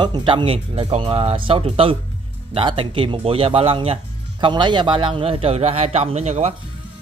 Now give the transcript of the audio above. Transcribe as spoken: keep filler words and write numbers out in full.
Bớt một trăm nghìn là còn sáu triệu tư. Đã tặng kèm một bộ dây ba lăng nha. Không lấy dây ba lăng nữa thì trừ ra hai trăm nữa nha các bác.